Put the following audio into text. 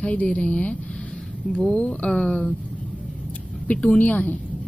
दिखाई दे रहे हैं वो पिटूनिया है।